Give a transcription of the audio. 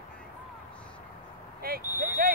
Hey, hey,